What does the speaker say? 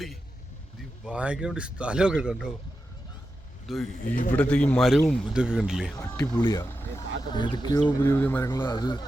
ഇത് ഭയങ്കര സ്ഥലമൊക്കെ കണ്ടോ? ഇത് ഇവിടത്തെ ഈ മരവും ഇതൊക്കെ കണ്ടില്ലേ, അടിപൊളിയാ. ഏതൊക്കെയോ പുതിയ പുതിയ മരങ്ങൾ. അത്.